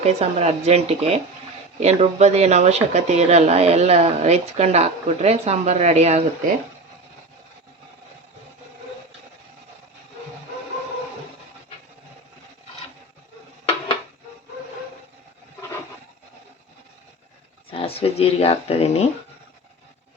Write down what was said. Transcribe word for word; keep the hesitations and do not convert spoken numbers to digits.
ಸಾಂಬಾರು ಅರ್ಜೆಂಟಿಗೆ ಏನು ರುಬ್ಬೋದೇನು ಅವಶ್ಯಕತೆ ಇರಲ್ಲ, ಎಲ್ಲ ಹೆಚ್ಕೊಂಡು ಹಾಕ್ಬಿಟ್ರೆ ಸಾಂಬಾರು ರೆಡಿ ಆಗುತ್ತೆ. ಸಾಸಿವೆ ಜೀರಿಗೆ ಹಾಕ್ತಾಯಿದ್ದೀನಿ.